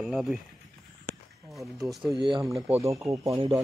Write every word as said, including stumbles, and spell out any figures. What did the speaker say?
भी। और दोस्तों, ये हमने पौधों को पानी डाल।